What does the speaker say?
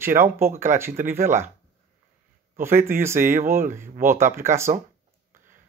Tirar um pouco aquela tinta e nivelar. Então, feito isso aí, eu vou voltar à aplicação.